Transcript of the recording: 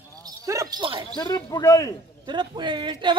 Thiruppugazh. Thiruppugazh. Thiruppugazh.